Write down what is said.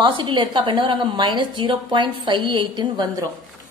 பாசிட்டிவ்ல இருக்கு. அப்ப என்ன வராங்க? -0.58ன்னு வந்துரும்.